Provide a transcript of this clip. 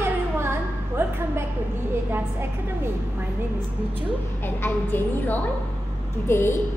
Everyone, welcome back to DA Dance Academy. My name is Bichu. And I'm Jenny Loy. Today,